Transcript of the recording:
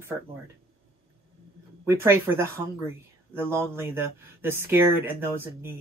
Lord. We pray for the hungry, the lonely, the scared, and those in need.